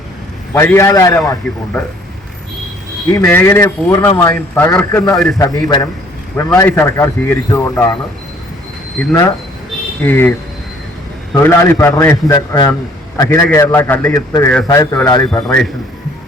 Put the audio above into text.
വഴിയാധാരമാക്കിക്കൊണ്ട് ഈ മേഖലയെ പൂർണ്ണമായും തകർക്കുന്ന ഒരു സമീപനം പിണറായി സർക്കാർ സ്വീകരിച്ചതുകൊണ്ടാണ് ഇന്ന് ഈ തൊഴിലാളി ഫെഡറേഷന്റെ, അഖില കേരള കള്ളുചെത്ത് വ്യവസായ തൊഴിലാളി ഫെഡറേഷൻ.